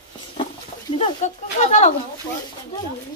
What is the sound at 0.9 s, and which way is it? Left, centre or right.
Speech, centre.